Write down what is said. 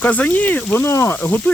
Казані воно готує.